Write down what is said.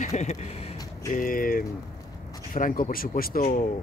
Franco, por supuesto,